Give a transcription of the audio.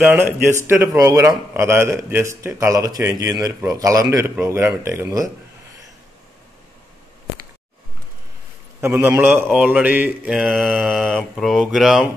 ഇതാണ് ജസ്റ്റ് ഒരു പ്രോഗ്രാം, അതായത് just colour change ചെയ്യുന്ന ഒരു കളറിന്റെ ഒരു പ്രോഗ്രാം ഇട്ടേക്കുന്നത്. അപ്പം നമ്മൾ ഓൾറെഡി പ്രോഗ്രാം.